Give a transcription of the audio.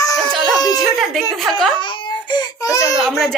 তো চলো ভিডিওটা দেখতে থাকো। তো চলো আমরা।